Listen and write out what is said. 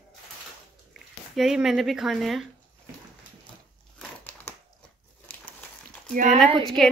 यही मैंने भी खाने हैं। मैं ना कुछ।